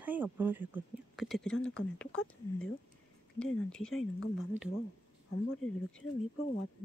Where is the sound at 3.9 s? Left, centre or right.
Left.